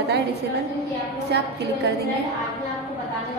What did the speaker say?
है डिसेबल, इसे आप क्लिक कर देंगे।